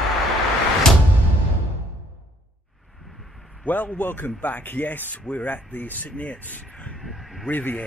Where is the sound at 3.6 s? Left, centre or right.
Left.